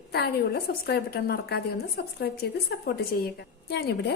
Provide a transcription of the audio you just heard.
താഴെയുള്ള subscribe button മറക്കാതെ ഒന്ന് സബ്സ്ക്രൈബ് ചെയ്ത് സപ്പോർട്ട് ചെയ്യുക. ഞാനിവിടെ